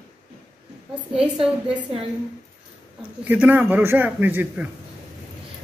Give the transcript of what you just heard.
बस यही सब उद्देश्य से आई हूँ। कितना भरोसा है अपनी जीत पे?